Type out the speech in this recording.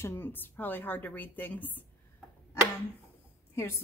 It's probably hard to read things. Here's